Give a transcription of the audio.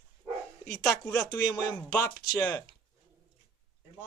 I tak uratuję moją babcię.